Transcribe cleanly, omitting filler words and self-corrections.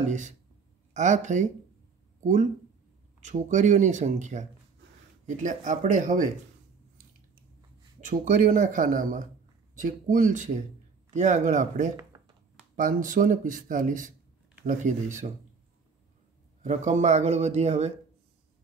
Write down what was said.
આ થઈ કુલ છોકરીઓની સંખ્યા. એટલે આપણે હવે છોકરીઓના ખાનામાં જે કુલ છે ત્યાં આગળ આપણે 545 લખી દઈશું. રકમમાં આગળ વધીએ હવે.